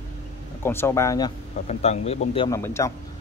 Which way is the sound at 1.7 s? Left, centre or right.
Left.